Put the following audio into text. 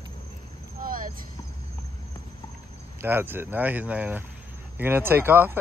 Oh, that's it. Now he's not gonna. You're gonna take off?